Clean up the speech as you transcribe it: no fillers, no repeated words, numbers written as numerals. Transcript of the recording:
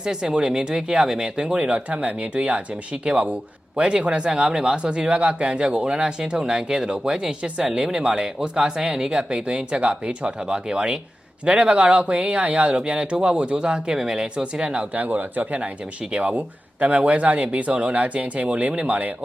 စစ်ဆင်မှုတွေမြင်တွေ့ခဲ့ရပေမဲ့သွင်းဂိုးတွေတော့ထပ်မံမြင်တွေ့ရခြင်းမရှိခဲ့ပါဘူး။ပွဲချိန်85မိနစ်မှာဆိုစီရက်ကကန်ချက်ကိုအိုနာနာရှင်းထုတ်နိုင်ခဲ့သလိုပွဲချိန်84မိနစ်မှာလည်းအိုစကာဆန်ရဲ့အနီးကပ်ပိတ်သွင်းချက်ကဘေးချော်ထွက်သွားခဲ့ပါတယ်။ယူနိုက်တက်ဘက်ကတော့အခွင့်အရေးရရသလိုပြန်လည်တိုးပွားဖို့ကြိုးစားခဲ့ပေမဲ့လည်းဆိုစီဒက်နောက်တန်းကိုတော့ကျော်ဖြတ်နိုင်ခြင်းမရှိခဲ့ပါဘူး။တမန်ပွဲစားခြင်းပြီးဆုံးလို့နာကျင်အချိန်ကို4မိနစ်မှာလည်း